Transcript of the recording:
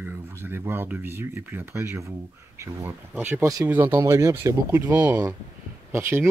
Vous allez voir de visu et puis après je vous reprends. Alors, je sais pas si vous entendrez bien parce qu'il y a beaucoup de vent par chez nous.